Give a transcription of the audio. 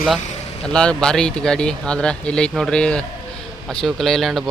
ಎಲ್ಲ ಭಾರಿ ಐತಿ ಗಾಡಿ. ಆದ್ರೆ ಇಲ್ಲಿ ಐತಿ ನೋಡ್ರಿ ಅಶೋಕ್ ಲೇಲ್ಯಾಂಡ್.